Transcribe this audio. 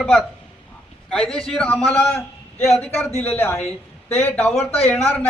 संदर्भात कायदेशीर आम्हाला जे अधिकार दिलेले आहे ते डावलता येणार नाही.